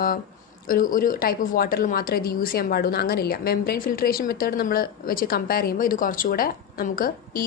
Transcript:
ഒരു type of വാട്ടറിൽ മാത്രമേ ഇത് യൂസ് ചെയ്യാൻ പാടുള്ളൂ, അങ്ങനെയില്ല. Membrane filtration method നമ്മൾ വെച്ച് കമ്പയർ ചെയ്യുമ്പോൾ ഇത് കുറച്ചുകൂടെ നമുക്ക്.